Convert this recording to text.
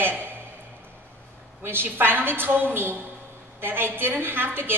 When she finally told me that I didn't have to get